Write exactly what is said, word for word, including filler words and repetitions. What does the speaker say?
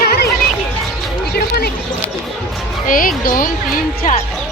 इकडे पण एक. एक, दोन, तीन, चार.